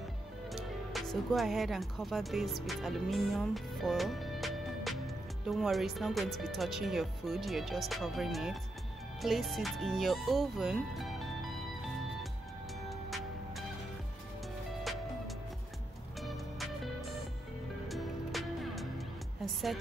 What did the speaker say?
So go ahead and cover this with aluminium foil. Don't worry, it's not going to be touching your food, you're just covering it. Place it in your oven. And set